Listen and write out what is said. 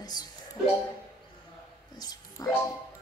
Plus 4 plus 5.